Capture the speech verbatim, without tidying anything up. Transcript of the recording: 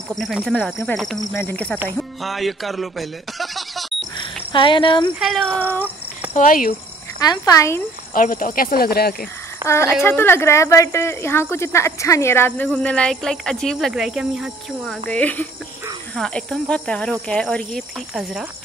आपको अपने फ्रेंड से मिलाती हूँ। पहले तो मैं जिनके साथ आई हूँ। हाँ, ये कर लो पहले। Hi Anam. Hello. How are you? I am fine. और बताओ, कैसा लग रहा है आके? अच्छा तो लग रहा है, बट यहाँ कुछ इतना अच्छा नहीं है रात में घूमने लायक। लाइक अजीब लग रहा है कि हम यहाँ क्यों आ गए। हाँ, एक तो हम बहुत तैयार होके आए और ये थी अजरा।